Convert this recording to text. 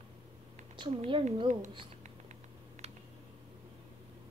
Some weird moves.